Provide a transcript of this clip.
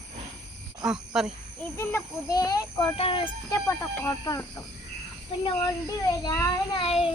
ആ, പറ. ഇതിന്റെ പുതിയ കോട്ട, ഇഷ്ടപ്പെട്ട കോട്ട കേട്ടോ. പിന്നെ വണ്ടി വരാനായി.